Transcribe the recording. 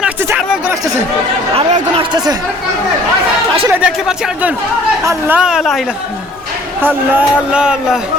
আসতেছে, আরো একজন আসতেছে, আরো একজন আসতেছে। আসলে দেখতে পাচ্ছি আরেকজন। আল্লাহ আল্লাহ আল্লাহ আল্লাহ আল্লাহ।